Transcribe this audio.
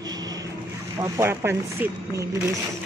Opo ra pansit ni bilis.